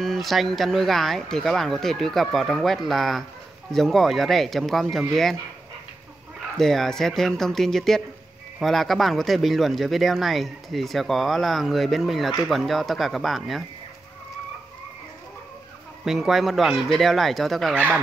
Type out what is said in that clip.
xanh chăn nuôi gà ấy, thì các bạn có thể truy cập vào trang web là giốngcỏgiarẻ.com.vn để xem thêm thông tin chi tiết. Hoặc là các bạn có thể bình luận dưới video này thì sẽ có là người bên mình là tư vấn cho tất cả các bạn nhé. Mình quay một đoạn video lại cho tất cả các bạn.